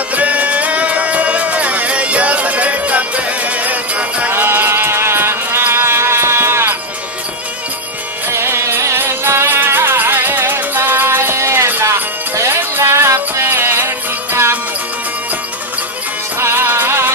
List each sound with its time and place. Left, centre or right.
0.1 s music: right
4.3 s music: right
8.3 s music: right
16.3 s music: right